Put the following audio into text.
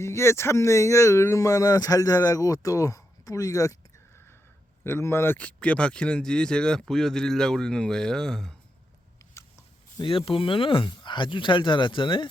이게 참냉이가 얼마나 잘 자라고 또 뿌리가 얼마나 깊게 박히는지 제가 보여드리려고 그러는 거예요. 이게 보면은 아주 잘 자랐잖아요.